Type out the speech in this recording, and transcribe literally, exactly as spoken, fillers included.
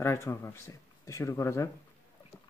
Right form ভার্বসে। তো শুরু করা যাক।